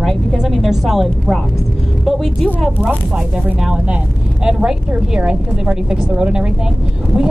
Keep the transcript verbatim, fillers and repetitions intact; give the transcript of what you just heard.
Right? Because, I mean, they're solid rocks. But we do have rock slides every now and then. And right through here, I think because they've already fixed the road and everything, we